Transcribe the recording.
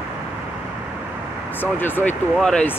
São 18 horas.